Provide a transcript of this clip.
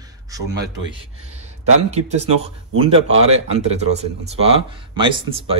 schon mal durch. Dann gibt es noch wunderbare andere Drosseln und zwar meistens bei